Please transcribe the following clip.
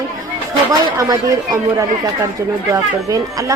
সবাই আমাদের অমর আলী কাকার জন্য দোয়া করবেন। আল্লাহ।